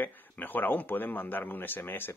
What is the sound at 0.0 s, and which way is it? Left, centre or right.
Speech, left.